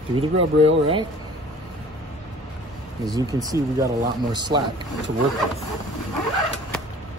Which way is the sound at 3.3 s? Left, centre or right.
Centre.